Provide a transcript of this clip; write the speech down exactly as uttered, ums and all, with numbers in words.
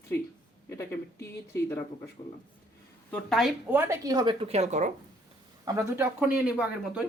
Three. এটাকে আমি T three দ্বারা প্রকাশ করলাম। তো টাইপ ওয়ানে কী হবে একটু খেয়াল করো। আমরা দুটো অক্ষ নিয়ে নিব আগের মতোই।